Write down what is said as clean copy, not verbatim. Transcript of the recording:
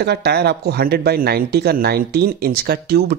का टायर आपको 100/90 का 19 इंच का ट्यूब।